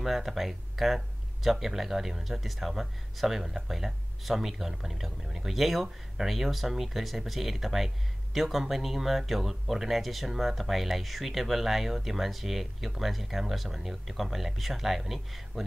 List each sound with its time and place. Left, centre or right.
0.0 s speech: centre